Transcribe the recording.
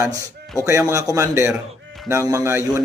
O kaya mga commander ng mga unit.